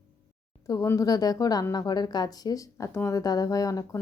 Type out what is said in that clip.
তো বন্ধুরা দেখো রান্নাঘরের কাজ শেষ, আর তোমাদের দাদাভাই অনেকক্ষণ।